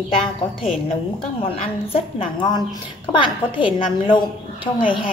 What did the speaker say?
Ta có thể nấu các món ăn rất là ngon. Các bạn có thể làm lộm cho ngày hè.